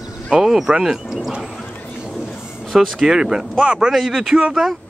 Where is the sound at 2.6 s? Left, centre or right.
Centre.